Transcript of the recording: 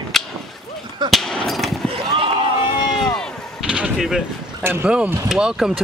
I'll keep it. And boom, welcome to